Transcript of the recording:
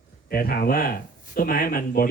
แต่ถามว่าต้นไม้มันบริ